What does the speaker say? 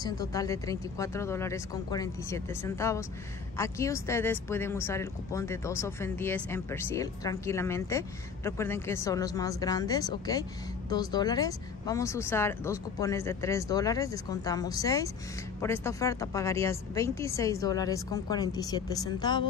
Un total de $34 con 47 centavos. Aquí ustedes pueden usar el cupón de 2 off en 10 en Persil tranquilamente. Recuerden que son los más grandes, ¿ok? $2. Vamos a usar dos cupones de $3, descontamos 6. Por esta oferta pagarías $26 con 47 centavos.